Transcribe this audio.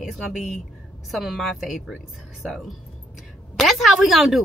It's gonna be some of my favorites. So that's how we gonna do.